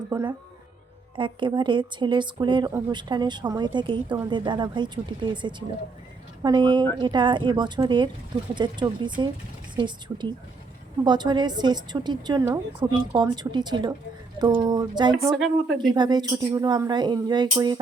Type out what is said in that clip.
না। একেবারে ছেলের স্কুলের অনুষ্ঠানের সময় থেকেই তোমাদের দাদাভাই ছুটিতে এসেছিল। মানে এটা এবছরের 2024-এর শেষ ছুটি। বছরের শেষ ছুটির জন্য খুবই কম ছুটি ছিল। তো যাই হোক, কীভাবে ছুটিগুলো আমরা এনজয় করে।